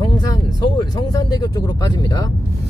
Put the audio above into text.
서울 성산대교 쪽으로 빠집니다.